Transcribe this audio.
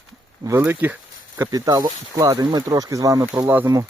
Великих капіталовкладень. Ми трошки з вами пролазимо.